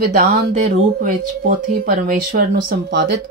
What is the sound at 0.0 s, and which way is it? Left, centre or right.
A woman's voice, right.